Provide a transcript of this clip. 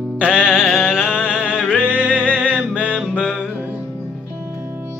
And I remember.